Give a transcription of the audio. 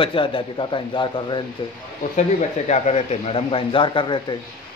बच्चे अध्यापिका का इंतजार कर रहे थे और सभी बच्चे क्या कर रहे थे, मैडम का इंतजार कर रहे थे।